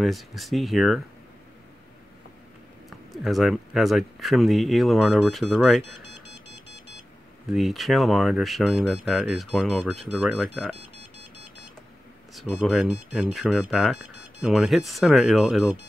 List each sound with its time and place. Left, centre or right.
0.0 s speech: centre
2.9 s speech: centre
7.4 s speech: centre
12.4 s speech: centre